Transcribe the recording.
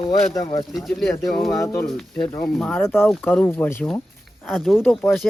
હોય તો વસ્તી ચેટલી હતી આમ આ તો ઠેઠ આમ. મારે તો આવું કરવું પડશે હો. આ જોવું તો પડશે.